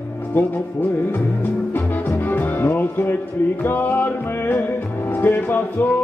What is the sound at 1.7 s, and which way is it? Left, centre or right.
Music, left.